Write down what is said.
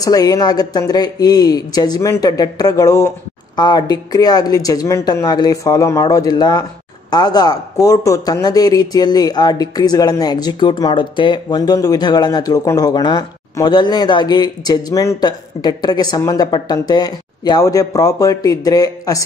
ಸಲ ಏನಾಗುತ್ತಂದರೆ, ಈ ಜಜ್ಮೆಂಟ್ ಡೆಟ್ರ್ಗಳು ಆ ಡಿಕ್ರಿ ಆಗಲಿ ಜಜ್ಮೆಂಟನ್ನಾಗಲಿ ಫಾಲೋ ಮಾಡೋದಿಲ್ಲ. ಆಗ ಕೋರ್ಟು ತನ್ನದೇ ರೀತಿಯಲ್ಲಿ ಆ ಡಿಕ್ರೀಸ್ಗಳನ್ನು ಎಕ್ಸಿಕ್ಯೂಟ್ ಮಾಡುತ್ತೆ. ಒಂದೊಂದು ವಿಧಗಳನ್ನು ತಿಳ್ಕೊಂಡು ಹೋಗೋಣ. ಮೊದಲನೇದಾಗಿ, ಜಜ್ಮೆಂಟ್ ಡೆಟ್ರಿಗೆ ಸಂಬಂಧಪಟ್ಟಂತೆ ಯಾವುದೇ ಪ್ರಾಪರ್ಟಿ ಇದ್ದರೆ.